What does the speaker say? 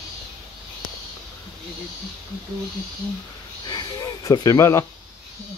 J'ai des petits couteaux qui coupent. Ça fait mal, hein?